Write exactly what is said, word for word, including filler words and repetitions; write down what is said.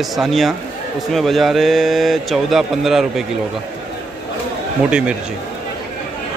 सानिया, उसमें बाजार है चौदह पंद्रह रुपये किलो का मोटी मिर्ची।